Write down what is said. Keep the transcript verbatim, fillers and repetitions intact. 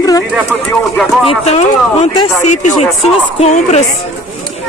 Né? Então, antecipe, gente, suas compras.